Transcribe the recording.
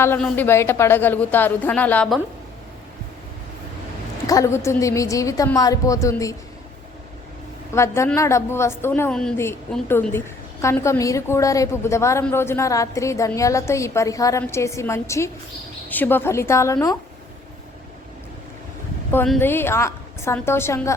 నుండి బయటపడగలుగుతారు. ధన లాభం కలుగుతుంది. మీ జీవితం మారిపోతుంది. వద్దన్న డబ్బు వస్తూనే ఉంటుంది. కనుక మీరు కూడా రేపు బుధవారం రోజున రాత్రి ధనియాలతో ఈ పరిహారం చేసి మంచి శుభ ఫలితాలను పొంది సంతోషంగా.